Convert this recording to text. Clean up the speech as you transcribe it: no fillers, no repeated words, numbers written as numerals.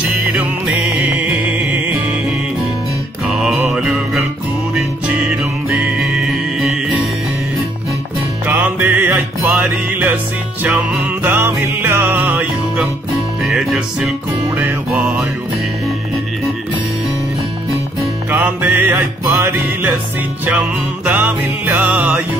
ചിടുന്നേ, കാലുകൾ കുതിച്ചിടുന്നേ. കാന്തയായി പരിലസിച്ചന്തമില്ല യുഗം തേജസ്സിൽ കൂടെ വാഴുമേ. കാന്തയായി പരിലസിച്ചന്തമില്ല.